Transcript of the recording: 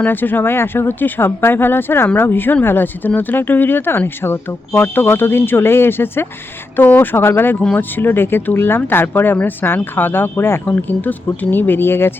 আছো সবাই? আশা করছি সবাই ভালো আছে আর আমরাও ভীষণ ভালো আছি। তো নতুন একটা ভিডিওতে অনেক স্বাগত। বর তো গতদিন চলেই এসেছে, তো সকালবেলায় ঘুমোচ্ছিল, ডেকে তুললাম। তারপরে আমরা স্নান খাওয়া দাওয়া করে এখন কিন্তু স্কুটি নিয়ে বেরিয়ে গেছি।